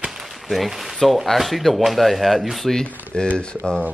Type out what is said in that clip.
thing. So actually the one that I had usually is